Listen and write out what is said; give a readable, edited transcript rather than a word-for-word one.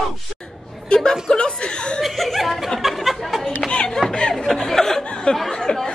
Ibang close.